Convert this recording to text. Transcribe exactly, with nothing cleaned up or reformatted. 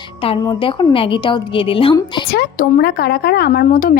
তার মধ্যে এখন ম্যাগিটাও দিয়ে দিলাম। আচ্ছা, তোমরা কারা কারা আমার মতো।